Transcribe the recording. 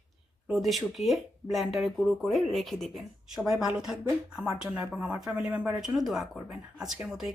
রোদে শুকিয়ে ব্লেন্ডারে গুঁড়ো করে রেখে দিবেন। সবাই ভালো থাকবেন, আমার জন্য এবং আমার ফ্যামিলি মেম্বারের জন্য দোয়া করবেন। আজকের মতো।